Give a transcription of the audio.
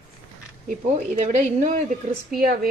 இப்போது இதை விட இன்னும் இது கிறிஸ்பியாக.